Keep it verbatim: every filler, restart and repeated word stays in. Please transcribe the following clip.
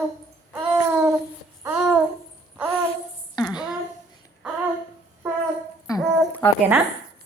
ఓకేనా?